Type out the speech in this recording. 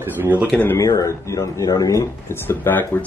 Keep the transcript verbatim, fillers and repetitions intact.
Because when you're looking in the mirror, you don't, you know what I mean? It's the backwards.